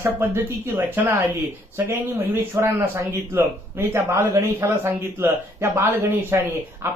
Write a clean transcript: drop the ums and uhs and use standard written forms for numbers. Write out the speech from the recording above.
अशा पद्धतीची रचना आली. सगळ्यांनी मयुरेश्वरांना सांगितलं, म्हणजे त्या बाल गणेशाला सांगितलं. त्या बाल गणेशाने.